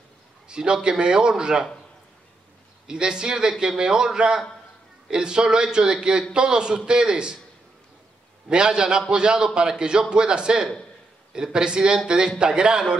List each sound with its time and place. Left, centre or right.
0.5 s a man's voice: centre
2.9 s a man's voice: centre
8.5 s a man's voice: centre